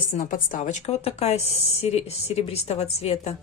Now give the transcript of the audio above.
Естественно, подставочка вот такая серебристого цвета.